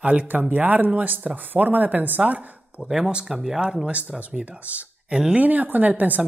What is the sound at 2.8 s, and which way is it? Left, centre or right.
Speech, centre.